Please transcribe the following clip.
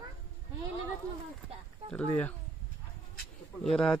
जल्दी आ। ये रहा।